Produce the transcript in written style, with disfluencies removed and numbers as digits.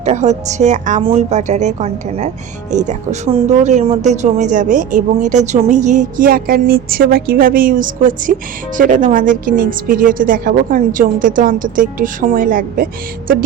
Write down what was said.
এটা হচ্ছে আমুল বাটারের কন্টেনার। এই দেখো সুন্দর এর মধ্যে জমে যাবে এবং এটা জমে গিয়ে কী আকার নিচ্ছে বা কীভাবে ইউজ করছি সেটা তোমাদেরকে নেক্সট ভিডিওতে দেখাবো, কারণ জমতে তো অন্তত একটু সময় লাগবে। তো।